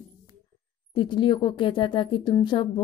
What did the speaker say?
तितलियों को कहता था कि तुम सब।